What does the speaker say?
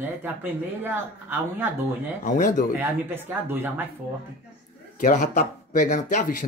Né? Tem a primeira, a 1 e a 2, né? A 1 e a 2. É, a minha parece que é a 2, a mais forte. Que ela já tá pegando até a vista.